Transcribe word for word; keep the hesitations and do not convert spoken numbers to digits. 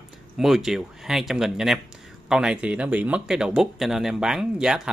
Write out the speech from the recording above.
mười triệu hai trăm nghìn nha anh em. Con này thì nó bị mất cái đầu bút cho nên em bán giá thành.